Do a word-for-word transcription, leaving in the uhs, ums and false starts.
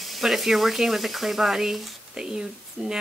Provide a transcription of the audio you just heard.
But if you're working with a clay body that you